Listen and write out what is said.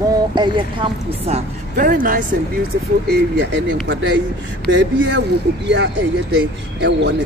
Ɛyɛ campus a very nice and beautiful area. Ɛne nkwadaa yi baabi ɛwɔ, obiara ɛyɛ dɛn ɛwɔ ne.